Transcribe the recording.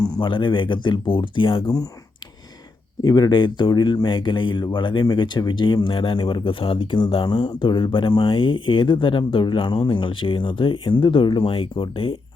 വളരെ വേഗത്തിൽ പൂർത്തിയാകും. ഇവരുടെ തൊഴിൽ മേഖലയിൽ വളരെ മികച്ച വിജയം നേടാൻ ഇവർക്ക് സാധിക്കുന്നതാണ്. തൊഴിൽപരമായി ഏത് തരം തൊഴിലാണോ നിങ്ങൾ ചെയ്യുന്നത്, എന്ത് തൊഴിലുമായിക്കോട്ടെ.